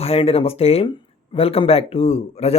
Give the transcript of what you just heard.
Hi అండి, నమస్తే. Welcome back to Raza.